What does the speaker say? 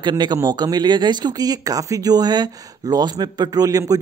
करने का मौका मिलेगा गाइस, क्योंकि ये काफ़ी जो है लॉस में पेट्रोलियम को।